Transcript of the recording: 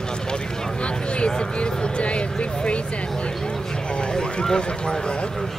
Luckily, it's a beautiful day and we freeze out here. Oh, if it was a cold day.